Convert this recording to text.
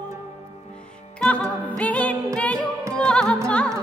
Ka ven me.